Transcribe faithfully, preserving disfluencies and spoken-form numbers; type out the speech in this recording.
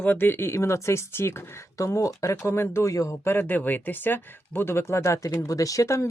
Води, іменно цей стік, тому рекомендую його передивитися. Буду викладати, він буде ще там.